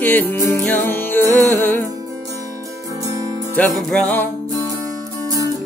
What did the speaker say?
Getting younger, tougher brawn.